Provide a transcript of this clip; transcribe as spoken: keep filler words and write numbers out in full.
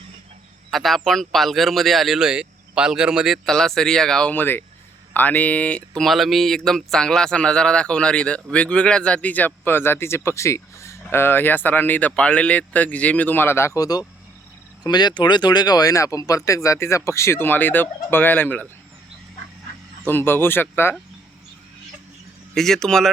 आता आपण पालघरमध्ये आलेलो आहे, पालघरमध्ये तलासरी या गावामध्ये, आणि तुम्हाला मी एकदम चांगला असा नजारा दाखवणार. इथं वेगवेगळ्या जातीच्या प जातीचे पक्षी अ, ह्या सरांनी इथं पाळलेले आहेत, तर जे मी तुम्हाला दाखवतो. म्हणजे थोडे थोडे का होईना, पण प्रत्येक जातीचा पक्षी तुम्हाला इथं बघायला मिळेल. तुम्ही बघू शकता. हे जे तुम्हाला.